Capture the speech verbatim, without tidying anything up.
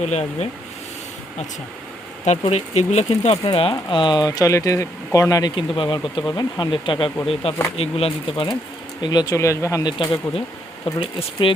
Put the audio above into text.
চলে আসবে। আচ্ছা, তারপরে এগুলো কিন্তু আপনারা টয়লেটের কর্নারে কিন্তু ব্যবহার করতে পারবেন হান্ড্রেড টাকা করে। তারপরে এগুলা দিতে পারেন, এগুলো চলে আসবে হান্ড্রেড টাকা করে। তারপরে স্প্রে।